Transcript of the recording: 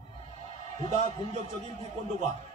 보다 공격적인 태권도가.